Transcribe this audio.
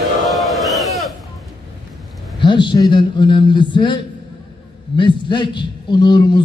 Her şeyden önemlisi meslek onurumuzu.